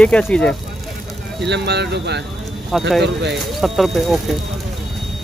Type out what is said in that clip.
ये क्या चीज़ है? ये लंबा टोपा है। अच्छा, 70 रुपये। 70 रुपये, ओके।